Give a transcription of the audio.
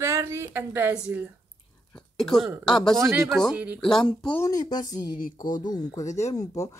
Berry and basil. Ah, Lampone basilico? Basilico. Lampone basilico. Dunque, vediamo un po'.